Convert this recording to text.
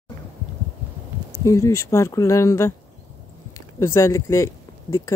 Yürüyüş parkurlarında özellikle dikkat